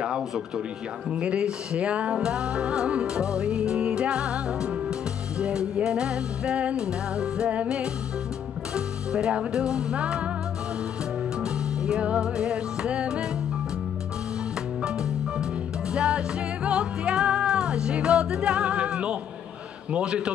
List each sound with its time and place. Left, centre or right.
1.1 s music: centre
11.8 s music: centre
15.9 s music: centre